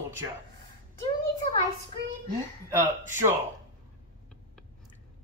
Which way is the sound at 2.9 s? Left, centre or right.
Left.